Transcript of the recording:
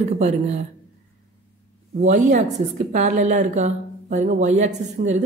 இருக்கு பாருங்க, ஒய் ஆக்சிஸ்க்கு பேரலாக இருக்கா பாருங்க. ஒய் ஆக்சிஸ்ங்கிறது.